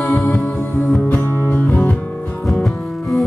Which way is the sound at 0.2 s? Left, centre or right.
Left.